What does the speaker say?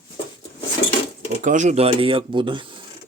Покажу далі, як буде.